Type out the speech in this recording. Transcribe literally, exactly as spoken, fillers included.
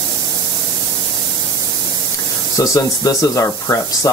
So since this is our prep side,